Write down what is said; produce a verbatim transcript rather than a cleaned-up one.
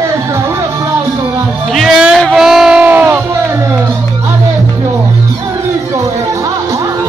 Un applauso, grazie. Chievo! Samuele, Alessio, Enrico e ah, ah.